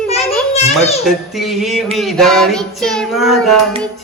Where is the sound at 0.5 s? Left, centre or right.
Left.